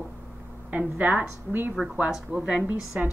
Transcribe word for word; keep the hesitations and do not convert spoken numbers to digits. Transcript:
And that leave request will then be sent.